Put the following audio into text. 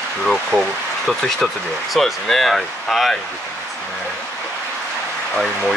鱗一つ一つで。そうですね。はい。はい。出てますね。はい、模